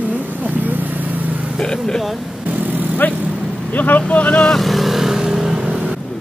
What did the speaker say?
Ay! Yung hawak mo, ano?